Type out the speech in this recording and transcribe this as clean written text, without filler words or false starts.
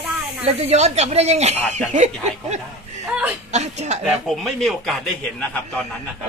เราจะย้อนกลับไปได้ยังไง อาจจะรักยายก็ได้ อาจจะ แต่ผมไม่มีโอกาสได้เห็นนะครับ ตอนนั้นนะครับ